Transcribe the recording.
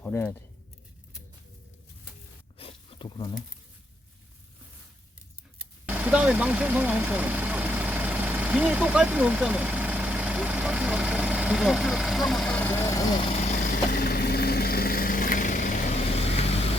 버려야 돼. 또 그러네. 그 다음에 망치면 상관없잖아. 비닐 또 깔 필요 없잖아. 그죠? 어.